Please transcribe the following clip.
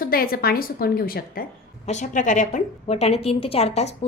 सुद्धा याचं पाणी सुकवून घेऊ शकतात. अशा प्रकारे आपण वाटाणे 3 ते 4 तास.